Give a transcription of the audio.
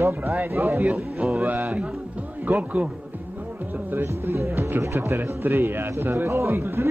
Dobro, ajde. Ovaj, koliko? 43. 43, ja sam. 43.